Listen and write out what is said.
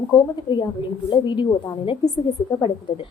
கோமதி பிரியா வெளியிட்டுள்ள வீடியோ தான் என கிசுகிசுக்கப்படுகின்றது.